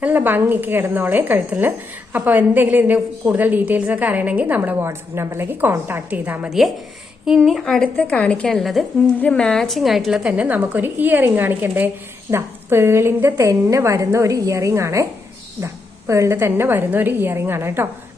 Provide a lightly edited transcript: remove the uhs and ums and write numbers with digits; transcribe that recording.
നല്ല ഭംഗിക്ക് കിടന്നോളെ കഴുത്തിൽ. അപ്പോൾ എന്തെങ്കിലും ഇതിന്റെ കൂടുതൽ ഡീറ്റെയിൽസ് ഒക്കെ അറിയണമെങ്കിൽ നമ്മുടെ വാട്സപ്പ് നമ്പറിലേക്ക് കോൺടാക്ട് ചെയ്താൽ മതിയേ. ഇനി അടുത്ത് കാണിക്കാനുള്ളത് ഇതിന് മാച്ചിങ് ആയിട്ടുള്ള തന്നെ നമുക്കൊരു ഇയറിംഗ് കാണിക്കണ്ടേ. ഇതാ പേളിന്റെ തന്നെ വരുന്ന ഒരു ഇയറിംഗ് ആണേ. ഇതാ പേളിന്റെ തന്നെ വരുന്ന ഒരു ഇയറിംഗ് ആണ് കേട്ടോ.